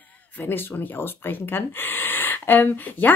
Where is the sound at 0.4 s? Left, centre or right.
Left.